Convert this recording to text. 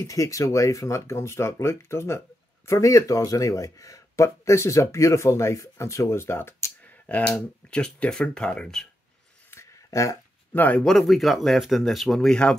Takes away from that gunstock look, doesn't it? For me it does anyway. But this is a beautiful knife, and so is that. Just different patterns. Now, what have we got left in this one? We have